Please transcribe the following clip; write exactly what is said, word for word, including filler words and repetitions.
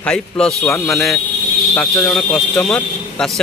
Five plus one ମାନେ ପାଞ୍ଚ ଜଣ କଷ୍ଟମର।